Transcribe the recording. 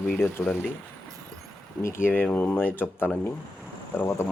Video చూడండి, మీకు ఏమేమి ఉన్నాయో చెప్తానని. తర్వాత.